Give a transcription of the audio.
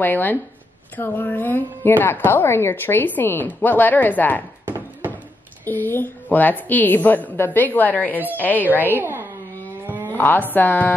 Waylon? Coloring. You're not coloring, you're tracing. What letter is that? E. Well, that's E, but the big letter is A, right? Yeah. Awesome.